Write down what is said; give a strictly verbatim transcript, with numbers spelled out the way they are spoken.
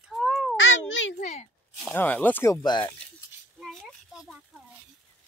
I'm leaving. All right, let's go back. Now let's go back home.